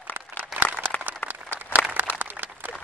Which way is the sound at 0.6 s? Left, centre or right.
Right.